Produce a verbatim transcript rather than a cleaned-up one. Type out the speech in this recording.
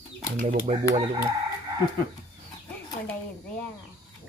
มันใบบกใบบัวเลยลูกนะ มันได้ยินเสียงอ่ะ